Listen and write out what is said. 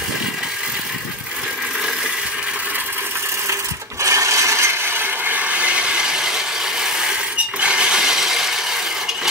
(no speech)